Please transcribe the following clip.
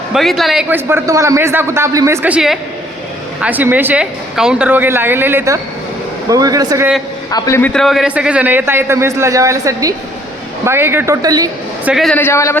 बघितलं ना, एक वेळेस परत तुम्हाला मेस दाखवतो. आपली मेस कशी आहे. अशी मेस आहे, काउंटर वगैरे लागलेले. तर बघू, इकडे सगळे आपले मित्र वगैरे सगळेजण येता येतं मेसला जेवायलासाठी. बघा, इकडे टोटली सगळेजण जेवायला.